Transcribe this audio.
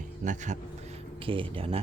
นะครับ โอเค เดี๋ยวนะ